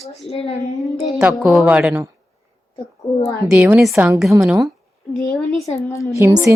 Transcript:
తక్కువ వాడను. తక్కువ. దేవుని సంఘమును దేవుని సంఘమును.